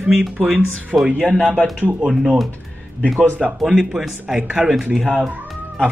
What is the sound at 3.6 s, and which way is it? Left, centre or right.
A man's voice, centre.